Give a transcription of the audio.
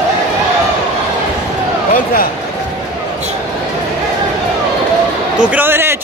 Gonza. Tu cross derecho.